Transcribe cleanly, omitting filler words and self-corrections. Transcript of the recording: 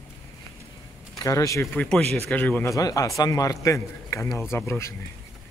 Короче, позже я скажу его название. А, Сан-Мартен, канал заброшенный.